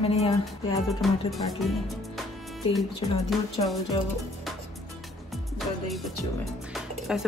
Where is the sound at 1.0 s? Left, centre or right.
Centre.